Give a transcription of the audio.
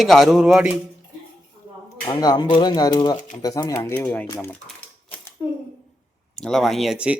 இங்கே 60 ரூபாடி, அங்கே 50 ரூபா, இங்கே 60 ரூபா. பேசாமல் அங்கேயே போய் வாங்கிக்கலாமா? நல்லா வாங்கியாச்சு.